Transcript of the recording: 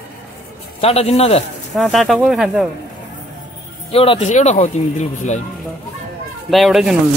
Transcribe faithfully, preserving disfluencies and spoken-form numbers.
चारवटा दिन्न त? चारवटा को खान्छ? एउटा त्यसो एउटा खाऊ तिमी दिलखुसीलाई। दा एउटै दिनु।